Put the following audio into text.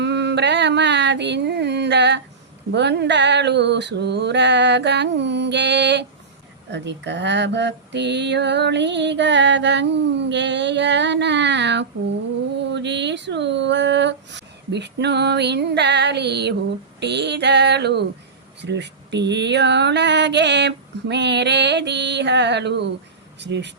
ಸಂಭ್ರಮದಿಂದ ಬಂದಳು ಸುರಗಂಗೆ. ಅಧಿಕ ಭಕ್ತಿಯೊಳಿಗ ಗಂಗೆಯನ ಪೂಜಿಸುವ. ವಿಷ್ಣುವಿಂದಲಿ ಹುಟ್ಟಿದಳು, ಸೃಷ್ಟಿಯೊಳಗೆ ಮೆರೆದಿಹಳು. ಸೃಷ್ಟಿ.